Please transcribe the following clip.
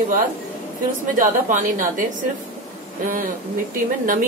बाद फिर उसमें ज्यादा पानी ना दें, सिर्फ मिट्टी में नमी।